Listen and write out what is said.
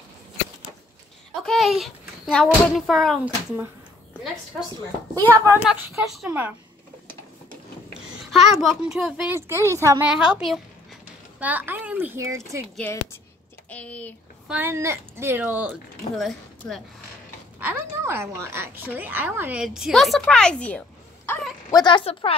Okay, now we're waiting for our own customer. Next customer. We have our next customer. Hi, welcome to Avidia's Goodies. How may I help you? Well, I am here to get a fun little... I don't know what I want, actually. I wanted to... We'll surprise you. Okay. With our surprise.